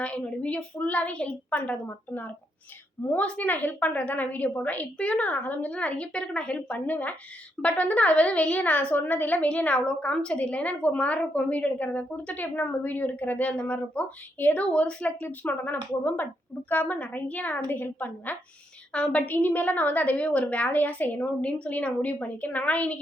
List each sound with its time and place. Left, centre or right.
0.4 s a woman's voice: left
18.9 s a woman's voice: left